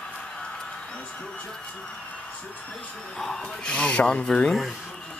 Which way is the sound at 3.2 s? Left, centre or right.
Centre.